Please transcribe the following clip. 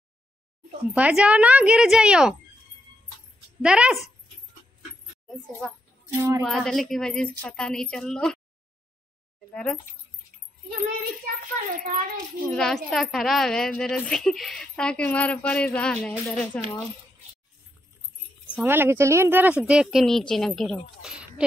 बजाओ ना, गिर जाइयो दरस। बादल की वजह से पता नहीं चल रो। दरस। ये मेरी चप्पल उतार दी। रास्ता खराब है दरस, ताकि हमारा परेशान है दरस। हम समय लगे चलिए दरस, देख के नीचे न गिरो।